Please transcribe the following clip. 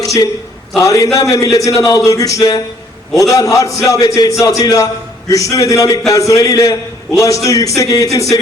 İçin tarihinden ve milletinden aldığı güçle, modern harp silah ve teçhizatıyla, güçlü ve dinamik personeliyle, ulaştığı yüksek eğitim seviyesi.